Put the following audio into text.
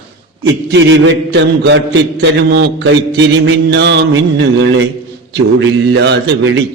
ഇത്തിരി വെട്ടം കാട്ടിത്തരുമോ കൈത്തിരി മിന്നാ മിന്നുകളെ, ചൂടില്ലാതെ.